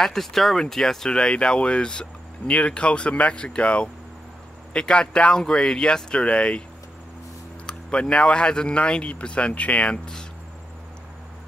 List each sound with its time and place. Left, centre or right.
0.0 s speech: centre
7.6 s speech: centre